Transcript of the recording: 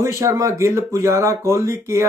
Rohit Sharma, Gill, Pujara, Kohli, K.